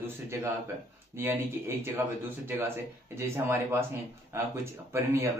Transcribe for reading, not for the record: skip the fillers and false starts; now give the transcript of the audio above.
दूसरी जगह पर, यानी कि एक जगह पे दूसरी जगह से, जैसे हमारे पास हैं कुछ पेरेनियल।